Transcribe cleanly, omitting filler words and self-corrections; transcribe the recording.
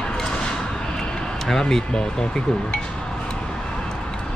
Hai bát mì bò to kinh khủng.